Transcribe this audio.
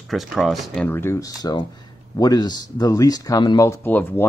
Crisscross and reduce. So what is the least common multiple of 1